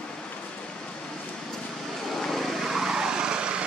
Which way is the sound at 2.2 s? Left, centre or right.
Centre.